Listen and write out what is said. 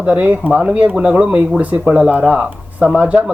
ಮಾನವೀಯ ಗುಣಗಳು ಮೈಗೂಡಿಸಿಕೊಳ್ಳಲಾರ. ಸಮಾಜ.